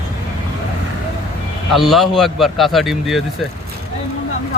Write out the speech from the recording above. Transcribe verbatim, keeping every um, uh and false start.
আল্লাহু আকবার, কাঁচা ডিম দিয়ে দিছে।